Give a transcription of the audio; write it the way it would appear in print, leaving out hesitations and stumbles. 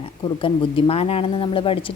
കുറുക്കൻ ബുദ്ധിമാനാണെന്ന് നമ്മൾ പഠിച്ചിട്ടുണ്ട്.